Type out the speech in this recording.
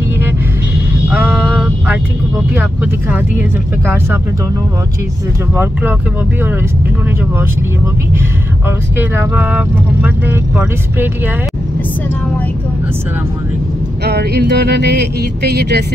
ली है। I think वो भी आपको दिखा दी है ज़ुल्फ़िकार साहब ने दोनों वॉचेस, जो वॉल क्लॉक है वो भी और इन्होंने जो वॉच ली है वो भी। और उसके अलावा मोहम्मद ने एक बॉडी स्प्रे लिया है। अस्सलाम वालेकुम। अस्सलाम वालेकुम। और इन दोनों ने ईद पे ये ड्रेसेस।